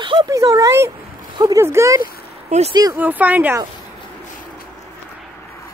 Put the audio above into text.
Hope he's alright. Hope he does good. We'll see. We'll find out.